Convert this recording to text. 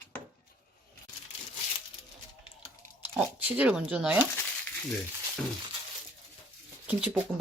치즈를 먼저 넣어요? 네. 김치볶음밥.